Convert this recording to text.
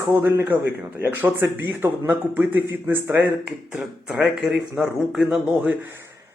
Холодильника викинути. Якщо це біг, то накупити фітнес-трекерів на руки, на ноги.